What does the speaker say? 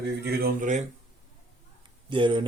Bir videoyu dondurayım. Diğer örnek.